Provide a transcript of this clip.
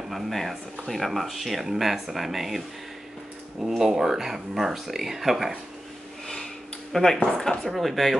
My mess, clean up my shit and mess that I made. Lord have mercy. Okay. But like, these cups are really big. It